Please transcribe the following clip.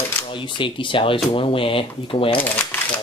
For all you safety Sallies who want to wear, you can wear it.